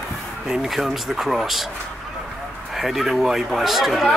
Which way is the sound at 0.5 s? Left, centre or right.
Centre.